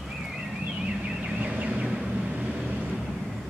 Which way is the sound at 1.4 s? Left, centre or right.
Right.